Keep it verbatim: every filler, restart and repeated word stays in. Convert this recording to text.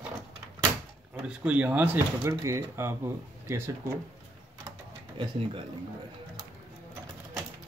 और इसको यहाँ से पकड़ के आप कैसेट को ऐसे निकाल लेंगे।